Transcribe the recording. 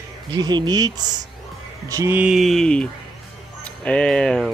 De rinites, de